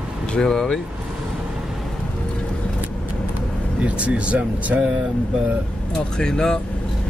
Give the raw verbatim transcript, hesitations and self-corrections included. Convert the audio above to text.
الجراري. التزام تام. أقيلة.